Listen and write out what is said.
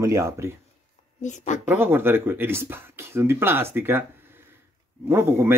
Come li apri? Li spacchi. Prova a guardare quelli. E li spacchi, sono di plastica. Uno può